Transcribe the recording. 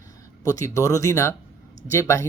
প্রতি দরদি না, যে বাহিনী।